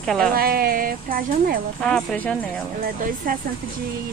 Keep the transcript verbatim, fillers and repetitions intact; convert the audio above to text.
Aquela... Ela é pra janela, tá? Ah, pra janela. Ela é dois e sessenta de